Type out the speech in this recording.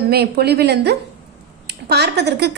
பொலிவிழந்து பார்ப்பதற்கு.